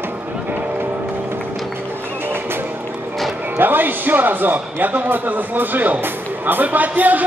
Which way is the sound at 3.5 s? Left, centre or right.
Right.